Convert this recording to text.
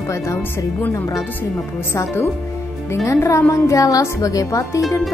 Pada tahun 1651 dengan Ramanggala sebagai patih dan